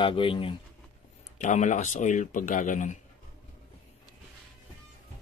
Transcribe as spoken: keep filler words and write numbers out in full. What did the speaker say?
Gagawin yun. Tsaka malakas oil pag gaganon.